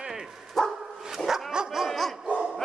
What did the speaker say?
Help me!